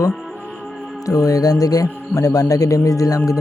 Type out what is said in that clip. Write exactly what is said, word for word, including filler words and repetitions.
তো এখান থেকে মানে বান্ডাকে ড্যামেজ দিলাম, কিন্তু।